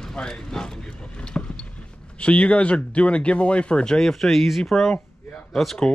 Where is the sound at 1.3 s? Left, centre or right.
Centre.